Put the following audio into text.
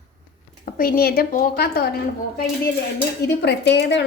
അപ്പോൾ ഇനി എന്റെ പോക്കാ തോരനാണ്. പോക്ക ഇത് പ്രത്യേകത.